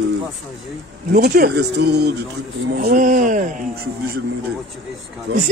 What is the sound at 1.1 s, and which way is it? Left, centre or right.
A man's voice, right.